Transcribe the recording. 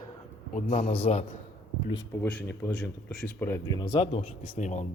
Одна назад, плюс повишення, пониження, тобто 6 вперед, 2 назад, двошвидкісний вал.